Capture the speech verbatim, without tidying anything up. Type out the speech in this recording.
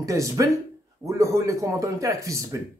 انت زبل، ولوحوا les commentaires نتاعك في الزبل.